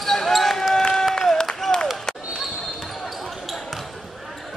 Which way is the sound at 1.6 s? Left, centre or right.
Centre.